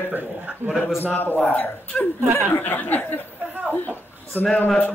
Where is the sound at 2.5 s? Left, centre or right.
Left.